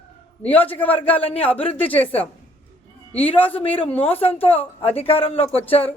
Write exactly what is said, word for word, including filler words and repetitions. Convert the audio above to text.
నియోజకవర్గాలన్నీ అభివృద్ధి చేశాం. ఈరోజు మీరు మోసంతో అధికారంలోకి వచ్చారు.